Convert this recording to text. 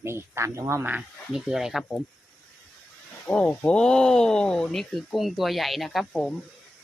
นี่ตามจงเข้ามา นี่คืออะไรครับผม โอ้โห นี่คือกุ้งตัวใหญ่นะครับผม